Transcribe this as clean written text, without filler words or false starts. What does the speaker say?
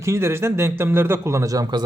İkinci dereceden denklemlerde kullanacağım.